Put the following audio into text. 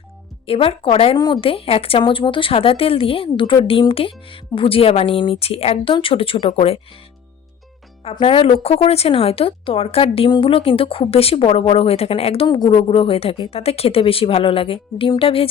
এবার কড়াইয়ের মধ্যে 1 চামচ মতো সাদা তেল দিয়ে দুটো ডিমকে ভুজিয়া বানিয়ে নিচ্ছি, একদম ছোট ছোট করে। আপনারা লক্ষ্য করেছেন হয়তো তড়কার ডিমগুলো কিন্তু খুব বেশি বড় বড় হয়ে থাকে না, একদম গুঁড়ো গুঁড়ো হয়ে থাকে, তাতে খেতে বেশি ভালো লাগে। ডিমটা ভেজে।